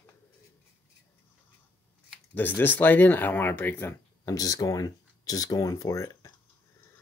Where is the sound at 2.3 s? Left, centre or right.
Left.